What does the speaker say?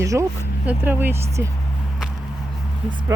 Сніжок на травичці.